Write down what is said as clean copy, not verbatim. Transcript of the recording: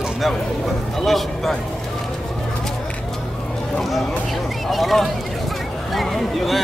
On that one, you better push you back. I'm drunk. You.